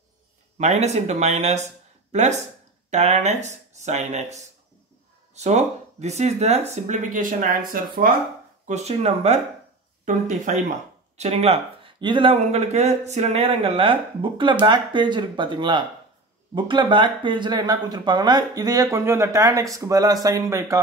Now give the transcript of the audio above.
Minus into minus plus tan x sin x. So this is the simplification answer for question number 25 மா. சரிங்களா? இதில் உங்களுக்கு சில நேரங்களில் புக்கில் பேக் பேஜ் இருக்குது பார்த்தீங்களா? புக்கில் பேக் பேஜில் என்ன கொடுத்துருப்பாங்கன்னா, இதையே கொஞ்சம் இந்த tan xக்கு பதிலாக sin by